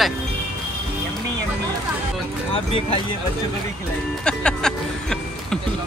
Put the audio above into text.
Yummy yummy. आप भी खाइए, बच्चों को भी खिलाइए.